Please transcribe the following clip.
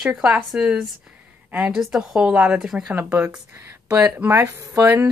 Classes, and just a whole lot of different kind of books. But my fun